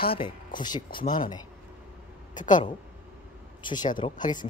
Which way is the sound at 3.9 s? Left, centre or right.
Centre.